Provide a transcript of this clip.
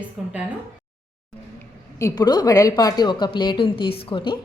చేసుకుంటాను. ఇప్పుడు వెడల్పాటి ఒక ప్లేటుని తీసుకొని.